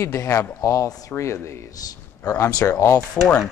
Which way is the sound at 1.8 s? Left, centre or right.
Left.